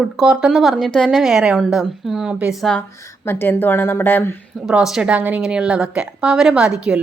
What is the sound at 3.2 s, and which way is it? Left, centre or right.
A woman's voice, left.